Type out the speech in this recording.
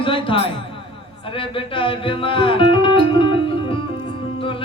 વિજય થાય. અરે બેટા અભિમાન તો.